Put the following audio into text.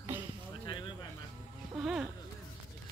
হ্যাঁ।